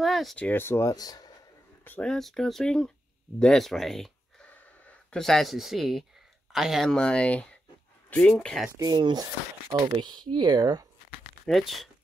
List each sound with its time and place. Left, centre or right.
0.0 s speech: centre
0.6 s speech: left
0.9 s speech: left
2.0 s speech: centre
6.9 s speech: centre
8.7 s speech: right
10.0 s speech: right
11.4 s speech: centre